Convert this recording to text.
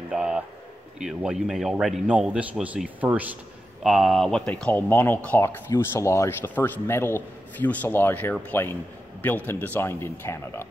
Well, you may already know, this was the first what they call monocoque fuselage, the first metal fuselage airplane built and designed in Canada.